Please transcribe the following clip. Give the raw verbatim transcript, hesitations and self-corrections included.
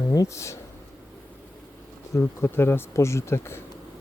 Nic. Tylko teraz pożytek.